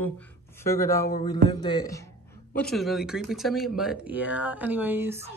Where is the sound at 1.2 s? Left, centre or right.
Centre.